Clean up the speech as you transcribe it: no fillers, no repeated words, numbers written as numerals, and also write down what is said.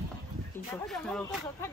We got trail.